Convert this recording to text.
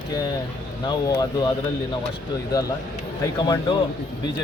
ನಾವು ಅದರಲ್ಲಿ ನಾವು ಅಷ್ಟು ಇದಲ್ಲ. High command BJP.